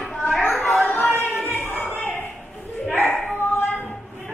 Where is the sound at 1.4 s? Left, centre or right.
Left.